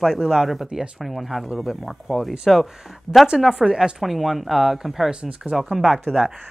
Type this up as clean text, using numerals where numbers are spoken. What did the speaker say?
Slightly louder, but the S21 had a little bit more quality. So that's enough for the S21 comparisons, because I'll come back to that.